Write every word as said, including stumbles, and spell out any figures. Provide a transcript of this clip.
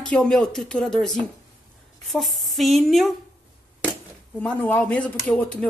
Aqui é o meu trituradorzinho fofinho. O manual mesmo, porque o outro meu.